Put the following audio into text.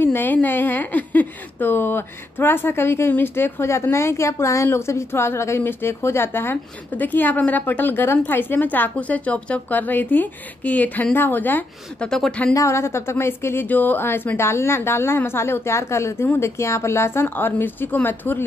नए नए हैं तो थोड़ा सा कभी कभी मिस्टेक हो जाता है, नए क्या पुराने लोग से भी थोड़ा थोड़ा कभी मिस्टेक हो जाता है। तो देखिए यहाँ पर मेरा पटल गर्म था, इसलिए मैं चाकू से चॉप चॉप कर रही थी कि ये ठंडा हो जाए। तब तक वो ठंडा हो रहा था, तब तक मैं इसके लिए जो इसमें डालना है मसाले वो तैयार कर लेती हूँ। देखिए यहाँ पर लहसुन और मिर्ची को मैं थूर।